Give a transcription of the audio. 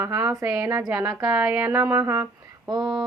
మహాసేన జనకాయ నమః. ఓం.